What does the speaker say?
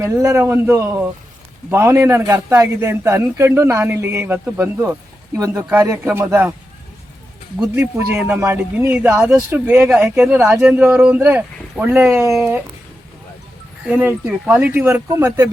ಎಲ್ಲರ ಒಂದು ಭಾವನೆ ನನಗೆ ಅರ್ಥ ಆಗಿದೆ ಅಂತ ಅಂದ್ಕೊಂಡು ನಾನಿಲ್ಲಿಗೆ ಇವತ್ತು ಬಂದು ಈ ಒಂದು ಕಾರ್ಯಕ್ರಮದ ಗುದ್ಲಿ ಪೂಜೆಯನ್ನು ಮಾಡಿದ್ದೀನಿ. ಇದು ಆದಷ್ಟು ಬೇಗ, ಯಾಕೆಂದರೆ ರಾಜೇಂದ್ರ ಅವರು ಅಂದರೆ ಒಳ್ಳೆ ಏನು ಹೇಳ್ತೀವಿ ಕ್ವಾಲಿಟಿ ವರ್ಕು ಮತ್ತು.